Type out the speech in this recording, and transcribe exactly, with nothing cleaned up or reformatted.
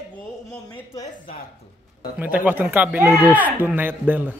Chegou o momento exato. A mãe tá cortando o cabelo aí do, do neto dela.